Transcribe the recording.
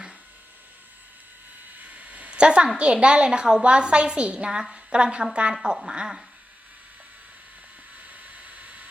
จะสังเกตได้เลยนะคะว่าไส้สีนะกำลังทำการออกมา